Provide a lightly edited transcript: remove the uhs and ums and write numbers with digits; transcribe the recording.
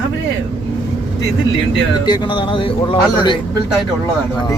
അവര് ഇതില്ലേ? കിട്ടിയേക്കണതാണ് അത് ഉള്ള. അല്ല, ഇൻബിൽട്ട് ആയിട്ട് ഉള്ളതാണ് വണ്ടി.